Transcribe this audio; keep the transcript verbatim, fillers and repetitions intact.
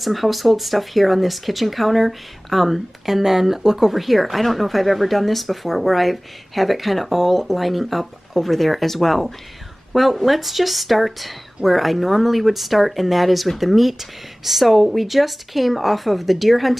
Some household stuff here on this kitchen counter, um, and then look over here. I don't know if I've ever done this before, where I have it kind of all lining up over there as well. Well, let's just start where I normally would start, and that is with the meat. So we just came off of the deer hunting.